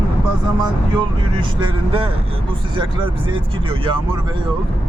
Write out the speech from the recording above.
Bazı zaman yol yürüyüşlerinde bu sıcaklar bizi etkiliyor. Yağmur ve yol.